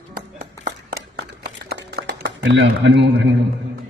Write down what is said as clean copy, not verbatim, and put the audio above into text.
എല്ലാ അനുമോദനങ്ങളും.